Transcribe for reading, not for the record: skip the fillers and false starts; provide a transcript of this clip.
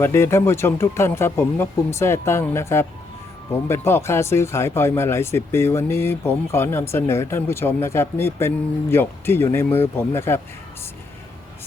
วัสดีท่านผู้ชมทุกท่านครับ ผมนพภูมิแซ่ตั้งนะครับ ผมเป็นพ่อค้าซื้อขายพลอยมาหลายสิบปี วันนี้ผมขอนำเสนอท่านผู้ชมนะครับ นี่เป็นหยกที่อยู่ในมือผมนะครับ